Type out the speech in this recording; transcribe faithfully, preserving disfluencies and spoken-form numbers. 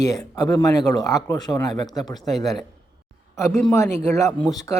ಅಭಿಮಾನಿಗಳು ಆಕ್ರೋಶವನ್ನು ವ್ಯಕ್ತಪಡಿಸ್ತಾ ಇದ್ದಾರೆ. ಅಭಿಮಾನಿಗಳ ಮುಷ್ಕರ.